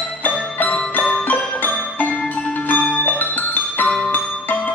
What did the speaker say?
(no speech)